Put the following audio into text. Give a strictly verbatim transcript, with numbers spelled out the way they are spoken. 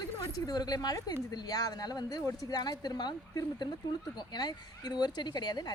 ஒடிச்சிக்குது. ஒரு கிளை மழை பெஞ்சுது இல்லையா, அதனால வந்து ஒடிச்சிக்குது. ஆனால் திரும்ப திரும்ப திரும்ப துளுத்துக்கும். ஏன்னா இது ஒரு செடி கிடையாது.